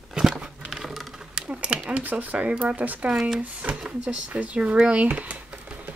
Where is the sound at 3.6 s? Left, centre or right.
Right.